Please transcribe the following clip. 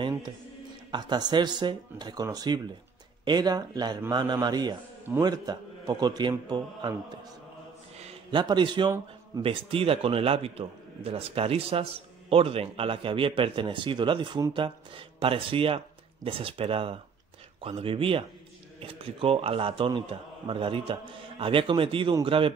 Hasta hacerse reconocible. Era la hermana María, muerta poco tiempo antes. La aparición, vestida con el hábito de las Clarisas, orden a la que había pertenecido la difunta, parecía desesperada. Cuando vivía, explicó a la atónita Margarita, había cometido un grave